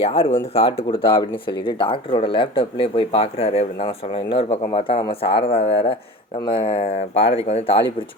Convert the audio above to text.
யார் வந்து ஹார்ட்டு கொடுத்தா அப்படின்னு சொல்லிட்டு டாக்டரோட லேப்டாப்லேயே போய் பார்க்குறாரு அப்படின்னு தாங்க சொல்லணும். இன்னொரு பக்கம் பார்த்தா நம்ம சாரதா வேறு நம்ம பாரதிக்கு வந்து தாலி பிரித்து.